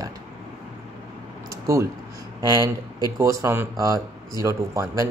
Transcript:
That. Cool. And it goes from 0 to 1. When